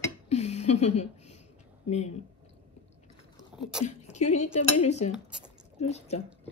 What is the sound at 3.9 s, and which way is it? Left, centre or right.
Dishes, left.